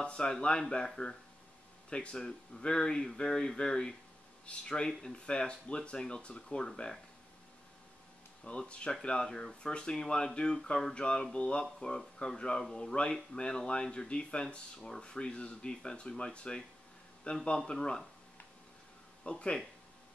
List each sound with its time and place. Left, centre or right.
0.0 s speech: left
8.5 s speech: left
17.6 s speech: centre
19.2 s speech: left